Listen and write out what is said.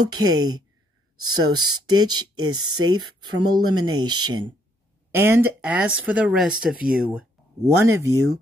Okay, so Stitch is safe from elimination. And as for the rest of you, one of you